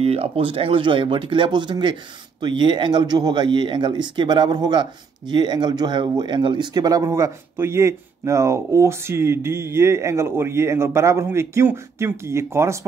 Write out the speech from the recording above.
ये opposite angle जो है वर्टिकली अपोजिट होंगे, तो ये एंगल जो होगा ये एंगल इसके बराबर होगा, ये एंगल जो है वो एंगल इसके बराबर होगा। तो ये OCD ये एंगल और ये एंगल बराबर होंगे। क्यों? क्योंकि ये।